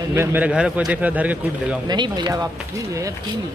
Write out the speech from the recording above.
मेरे घर कोई देख रहा है, धर के कूट देगा। नहीं भैया, आप पी लीजिए, पी लीजिए।